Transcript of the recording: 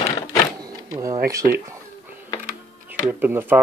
Well, actually, it's ripping the